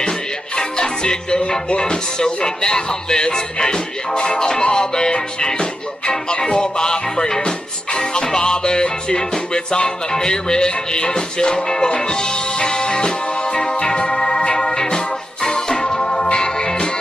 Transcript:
That's it good work, so now let's play a barbecue for my friends. A barbecue, it's on the very edge of.